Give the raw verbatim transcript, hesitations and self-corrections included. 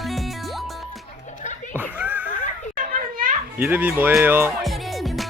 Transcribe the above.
이름이 뭐예요?